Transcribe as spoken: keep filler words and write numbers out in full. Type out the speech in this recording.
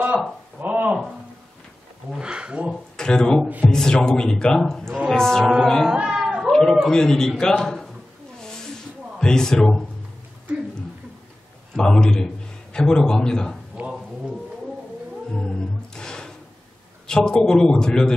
그래도 베이스 전공이니까, 베이스 전공의 졸업 공연이니까 베이스로 마무리를 해보려고 합니다. 음, 첫 곡으로 들려드릴